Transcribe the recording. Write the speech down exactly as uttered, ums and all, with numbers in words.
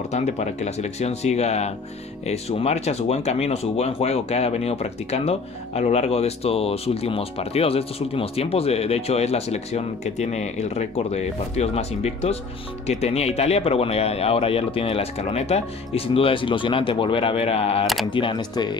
Importante para que la selección siga eh, su marcha, su buen camino, su buen juego que ha venido practicando a lo largo de estos últimos partidos, de estos últimos tiempos. De, de hecho, es la selección que tiene el récord de partidos más invictos que tenía Italia, pero bueno, ya, ahora ya lo tiene la Scaloneta, y sin duda es ilusionante volver a ver a Argentina en este